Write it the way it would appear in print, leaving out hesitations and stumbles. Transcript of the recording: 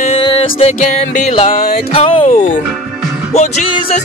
And be like, oh, well, Jesus.